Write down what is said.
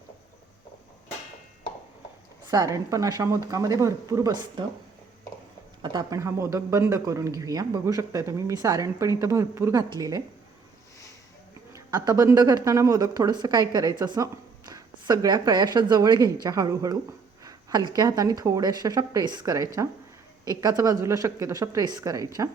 सारण पण अशा मोदकामध्ये भरपूर बसतं. आता आपण हा मोदक बंद करून घेऊया. बघू शकता तुम्ही, मी सारण पण इथं भरपूर घातलेलं आहे. आता बंद करताना मोदक थोडंसं काय करायचं, असं सगळ्या कळ्या अशा जवळ घ्यायच्या, हळूहळू हलक्या हाताने थोड्याशा अशा प्रेस करायच्या, एकाच बाजूला शक्यतो अशा प्रेस करायच्या.